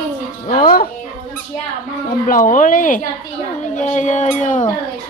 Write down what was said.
Ủa, làm lỗ đi. Yo yo yo.